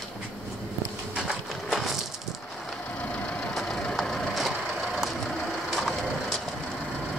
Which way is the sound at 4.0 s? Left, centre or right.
Centre.